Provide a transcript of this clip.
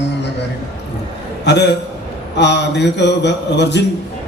കാര്യം. അത് നിങ്ങൾക്ക് വെർജിൻ.